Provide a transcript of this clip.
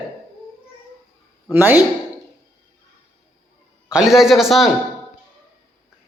नाही, खाली जायचं का सांग.